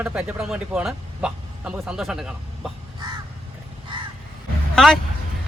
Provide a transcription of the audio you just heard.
പരിചയപ്പെടാൻ വേണ്ടി പോവാണ്. വാ, നമുക്ക് സന്തോഷമുണ്ട് കാണാം. വാ. ഹായ്.